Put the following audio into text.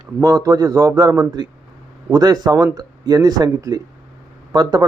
महत्त्वाचे जबाबदार मंत्री उदय सामंत यांनी सांगितले. पंतप्रधान.